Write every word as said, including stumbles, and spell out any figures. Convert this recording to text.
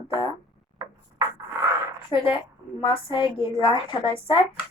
Da şöyle masaya geliyor arkadaşlar.